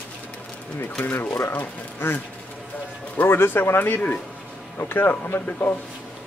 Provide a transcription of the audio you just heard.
You need cleaner water out. Where was this at when I needed it? No cap. How much they cost?